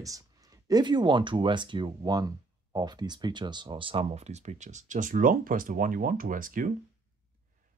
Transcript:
If you want to rescue one of these pictures or some of these pictures, just long press the one you want to rescue.